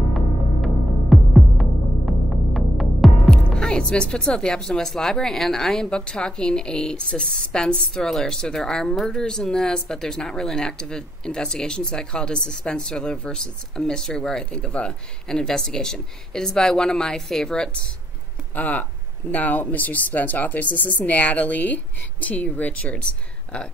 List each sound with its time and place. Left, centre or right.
1.1 s throbbing: centre
8.9 s speech: centre
18.5 s speech: centre